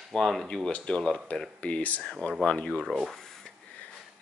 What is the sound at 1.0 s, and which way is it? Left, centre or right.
Speech, centre.